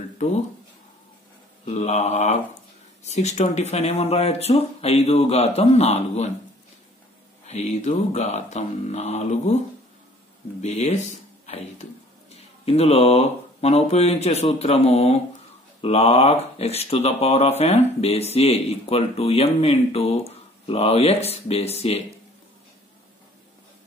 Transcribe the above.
To log 625 ఏమని రాయొచ్చు? 5 ఘాతం 4 అని. 5 ఘాతం 4 బేస్ 5. ఇందులో మనం ఉపయోగించే సూత్రము log x to the power of m base a equal to m into log x base a.